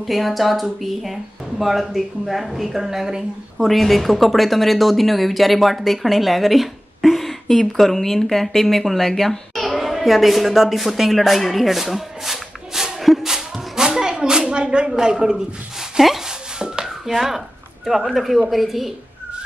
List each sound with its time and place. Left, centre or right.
0.0 s speech: centre
3.6 s a woman's voice: centre
13.3 s a sound: centre
14.9 s a man's voice: right
16.3 s a sound: right
17.1 s speech: centre